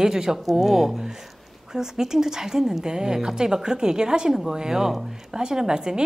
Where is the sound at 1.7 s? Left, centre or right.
Centre.